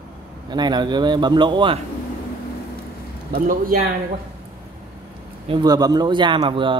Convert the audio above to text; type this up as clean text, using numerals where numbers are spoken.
Cái này là cái bấm lỗ à, bấm lỗ da nha các bác. Vừa bấm lỗ da mà vừa.